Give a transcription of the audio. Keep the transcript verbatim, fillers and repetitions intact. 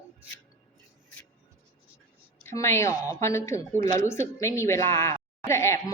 ทำไมหรอ พอนึกถึงคุณแล้วรู้สึกไม่มีเวลาแต่แอบ